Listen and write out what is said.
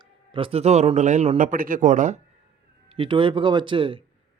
ప్రస్తుతం 2 లైన్లు ఉన్నప్పటికీ కూడా ఇటువైపుగా వచ్చే